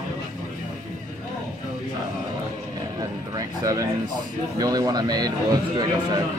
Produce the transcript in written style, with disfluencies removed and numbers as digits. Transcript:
And the rank 7s, the only one I made was Dracossack.